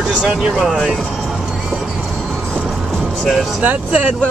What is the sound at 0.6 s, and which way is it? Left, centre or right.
Speech, centre.